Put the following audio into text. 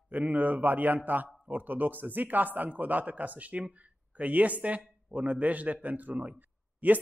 în varianta ortodoxă. Zic asta încă o dată ca să știm că este o nădejde pentru noi. Este